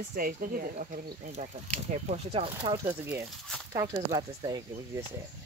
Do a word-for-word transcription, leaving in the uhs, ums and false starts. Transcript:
Stage. Look at this. Okay, let me, let me back up. Okay, Portia, talk, talk to us again. Talk to us about the stage that we just said.